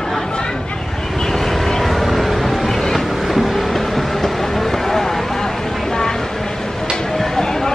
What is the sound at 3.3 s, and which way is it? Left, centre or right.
Vehicle, centre.